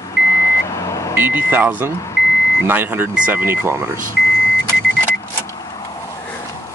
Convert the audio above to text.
80,970 kilometers.